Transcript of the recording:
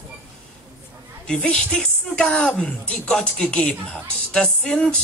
Die wichtigsten Gaben, die Gott gegeben hat, das sind